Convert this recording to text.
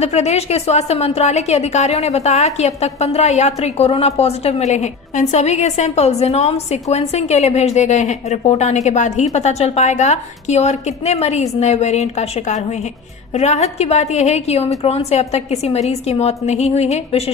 मध्य प्रदेश के स्वास्थ्य मंत्रालय के अधिकारियों ने बताया कि अब तक 15 यात्री कोरोना पॉजिटिव मिले हैं। इन सभी के sample genome sequencing के लिए भेज दिए गए हैं। रिपोर्ट आने के बाद ही पता चल पाएगा कि और कितने मरीज नए वेरिएंट का शिकार हुए हैं। राहत की बात यह है कि ओमिक्रॉन से अब तक किसी मरीज की मौत नहीं हुई है।